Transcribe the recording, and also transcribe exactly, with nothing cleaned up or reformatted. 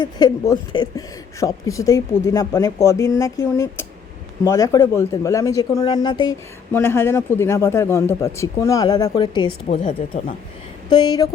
খেতেন, বলতেন সব কিছুতেই পুদিনা, মানে কদিন নাকি উনি মজা করে বলতেন, বলে আমি যে কোনো রান্নাতেই মনে হয় যেন পুদিনা পাতার গন্ধ পাচ্ছি, কোনো আলাদা করে টেস্ট বোঝা যেত না। তো এইরকম।